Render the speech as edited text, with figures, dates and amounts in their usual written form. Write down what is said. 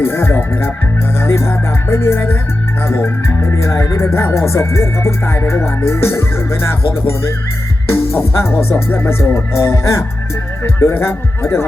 4-5 ดอกนะครับ นี่ผ้าดำไม่มีอะไรนะ ครับผม ไม่มีอะไรนี่เป็นผ้าห่อศพเพื่อนเขาเพิ่งตายไปเมื่อวานนี้ ไม่น่าครบเลยคนนี้ เอาผ้าห่อศพเพื่อนมาโชว์ อ๋อ อ่ะดูนะครับเขาจะทำ